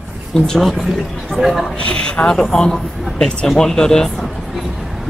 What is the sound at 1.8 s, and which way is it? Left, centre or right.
Speech, centre.